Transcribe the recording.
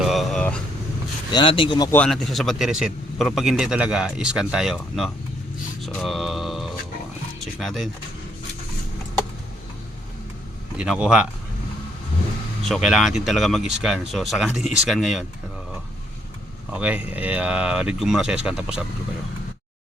So, yan natin kung makuha natin siya sa battery set. Pero pag hindi talaga, scan tayo, no? So, check natin. Hindi nakuha. So, kailangan natin talaga mag-scan. So, saka natin i-scan ngayon. So, okay, read ko muna sa scan tapos upload ko kayo.